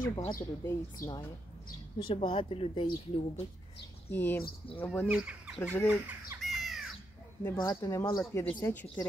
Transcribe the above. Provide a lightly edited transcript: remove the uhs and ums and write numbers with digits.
Дуже багато людей їх знає, дуже багато людей їх любить. І вони прожили не багато, не мало 54.